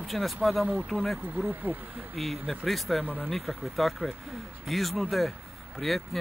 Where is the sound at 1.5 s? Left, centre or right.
Right.